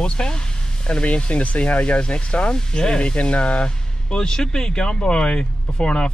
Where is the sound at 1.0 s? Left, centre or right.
Left.